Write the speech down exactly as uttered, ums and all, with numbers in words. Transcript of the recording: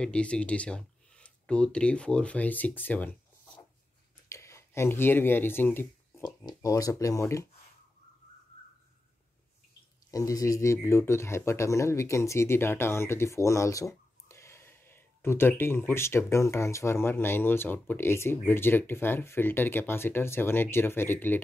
D six, D seven, two, three, four, five, six, seven. And here we are using the power supply module. And this is the Bluetooth hyperterminal. We can see the data onto the phone also. two thirty input step down transformer, nine volts output A C, bridge rectifier, filter capacitor, seven eight zero five regulator.